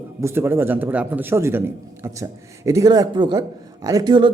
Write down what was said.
বুঝতে পারে বা জানতে পারে আপনাদের সহযোগিতা নিয়ে। আচ্ছা, এটি গেল এক প্রকার। আরেকটি হলো।